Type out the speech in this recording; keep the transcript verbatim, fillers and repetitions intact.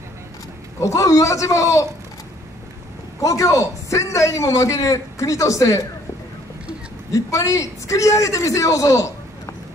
ここ宇和島を故郷仙台にも負けぬ国として立派に作り上げてみせようぞ。